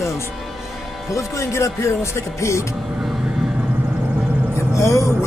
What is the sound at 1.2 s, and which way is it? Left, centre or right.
Speech, left.